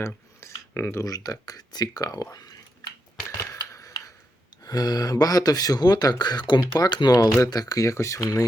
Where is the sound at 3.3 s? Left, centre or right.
Left.